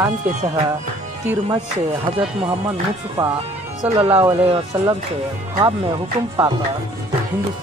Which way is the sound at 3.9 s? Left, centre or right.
Centre.